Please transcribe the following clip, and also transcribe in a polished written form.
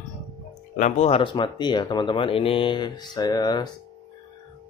Lampu harus mati ya teman-teman. Ini saya.